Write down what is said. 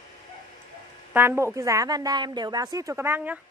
Toàn bộ cái giá Vanda em đều bao ship cho các bác nhá.